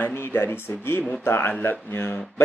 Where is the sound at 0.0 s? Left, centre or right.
Left.